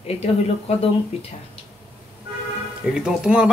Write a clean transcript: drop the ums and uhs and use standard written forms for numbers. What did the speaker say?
এটা হইলো কদম পিঠা। তোমার।